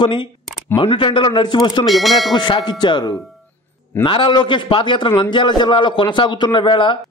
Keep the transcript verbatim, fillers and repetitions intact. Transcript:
మండుటెండలో నడిచి వస్తున్న యువనేతకు షాక్ ఇచ్చారు. నారా లోకేష్ పాదయాత్ర నంద్యాల జిల్లాలో కొనసాగుతున్న వేళ.